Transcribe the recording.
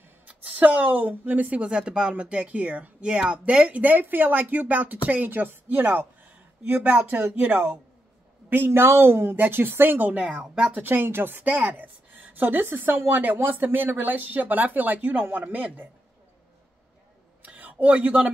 So let me see what's at the bottom of the deck here. Yeah, they feel like you're about to change your, you know, you're about to, you know, be known that you're single now, about to change your status. So this is someone that wants to mend a relationship, but I feel like you don't want to mend it. Or you're going to